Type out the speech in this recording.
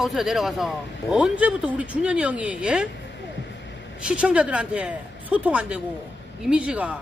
오세요. 내려가서. 언제부터 우리 준현이 형이, 예? 시청자들한테 소통 안 되고 이미지가.